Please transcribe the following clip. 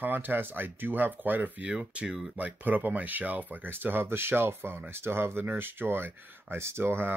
Contest, I do have quite a few to like put up on my shelf. Like I still have the Shellphone, I still have the Nurse Joy, I still have